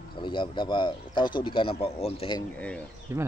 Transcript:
Kalau dapa tau tu di kanan pa Om Teheng. Di mana?